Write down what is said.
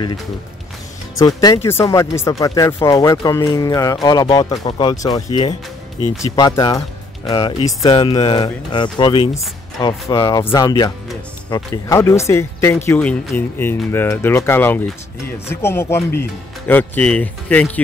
Really good. So thank you so much, Mr. Patel, for welcoming All About Aquaculture here in Chipata, Eastern Province of Zambia. Yes. Okay. How do you say thank you in the local language? Yes. Zikomo kwambiri. Okay. Thank you.